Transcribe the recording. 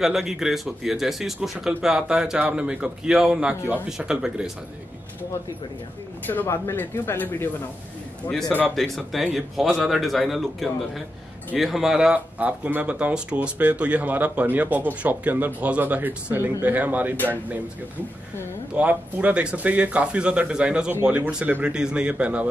अलग ही ग्रेस होती है, जैसे ही इसको शक्ल पे आता है, चाहे आपने मेकअप किया हो ना किया हो, आपकी शक्ल पे ग्रेस आ जाएगी। बहुत ही बढ़िया। चलो बाद में लेती हूँ, पहले वीडियो बनाओ। ये सर आप देख सकते हैं, ये बहुत ज्यादा डिजाइनर लुक के अंदर है। ये हमारा, आपको मैं बताऊं स्टोर्स पे तो ये हमारा पर्निया पॉपअप शॉप के अंदर बहुत ज्यादा हिट सेलिंग पे है हमारे ब्रांड नेम्स के थ्रू। तो आप पूरा देख सकते हैं, ये काफी ज्यादा डिजाइनर्स और बॉलीवुड सेलिब्रिटीज ने ये पहना हुआ।